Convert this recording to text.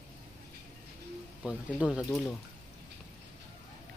Po natin doon sa dulo.